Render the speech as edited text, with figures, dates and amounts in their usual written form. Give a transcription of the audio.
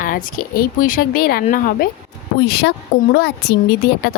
আর আজকে এই পুঁই শাক দিয়েই রান্না হবে। পুঁই শাক, কুমড়ো আর চিংড়ি দিয়ে একটা।